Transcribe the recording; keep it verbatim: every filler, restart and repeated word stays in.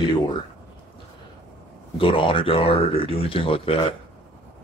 Or go to honor guard or do anything like that.